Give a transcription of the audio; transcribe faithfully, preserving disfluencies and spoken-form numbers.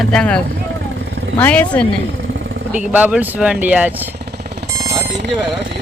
தாங்க மகேசன் குட்டிக்கு பபுள்ஸ் வேண்டியாச்சு. அது இங்கே வேற.